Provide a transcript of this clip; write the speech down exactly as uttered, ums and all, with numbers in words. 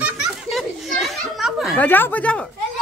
बजाओ बजाओ।